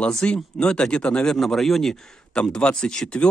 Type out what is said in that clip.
Лозы, но это где-то, наверное, в районе там 24.